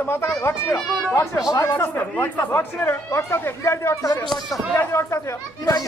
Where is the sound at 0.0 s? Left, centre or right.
Left.